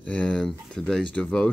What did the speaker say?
And today's devotion.